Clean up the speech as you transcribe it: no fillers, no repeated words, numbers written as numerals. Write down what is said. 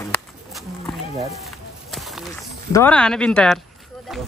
दर हाने बिन त यार।